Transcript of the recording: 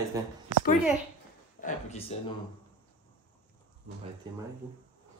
Né? Por quê? É, porque você não vai ter mais, né?